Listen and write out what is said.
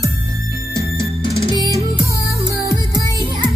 Đêm qua mơ thấy anh.